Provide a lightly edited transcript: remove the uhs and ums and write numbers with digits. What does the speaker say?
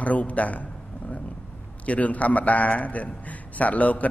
រូបដែរ ជារឿងធម្មតាសត្វលោក។